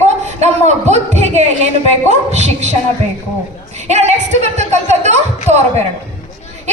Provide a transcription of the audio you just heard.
ನಮ್ಮ ಬುದ್ಧಿಗೆ ಏನು ಬೇಕು? ಶಿಕ್ಷಣ ಬೇಕು. ಇನ್ನು ನೆಕ್ಸ್ಟ್ ಬರ್ತಕ್ಕಂಥದ್ದು ತೋರ್ಬೆರಳು.